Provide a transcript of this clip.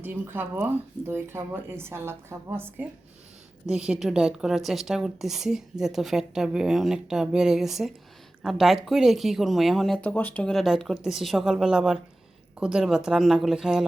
ডিম খাবো, দই খাবো, এই সালাদ খাবো আজকে। দেখি একটু ডায়েট করার চেষ্টা করতেছি, যেহেতু ফ্যাটটা অনেকটা বেড়ে গেছে। আর ডায়েট করে কী করবো এখন, এত কষ্ট করে ডায়েট করতেছি, সকালবেলা আবার খুদের ভাত রান্না করলে খাইয়া।